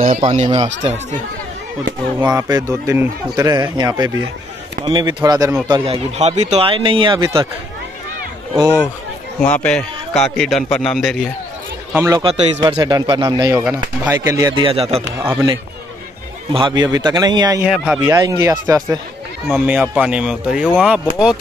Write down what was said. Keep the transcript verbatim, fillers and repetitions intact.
है पानी में आस्ते आस्ते। उधर वहाँ पे दो दिन उतरे हैं, यहाँ पे भी है। मम्मी भी थोड़ा देर में उतर जाएगी। भाभी तो आए नहीं है अभी तक। वो वहाँ पे काकी डन पर नाम दे रही है। हम लोग का तो इस बार से डन पर नाम नहीं होगा ना, भाई के लिए दिया जाता था, अब नहीं। भाभी अभी तक नहीं आई है, भाभी आएंगी आस्ते आस्ते। मम्मी अब पानी में उतरी, वहाँ बहुत।